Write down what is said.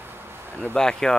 In the backyard.